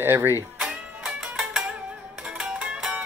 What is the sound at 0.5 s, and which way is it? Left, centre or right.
Music, centre.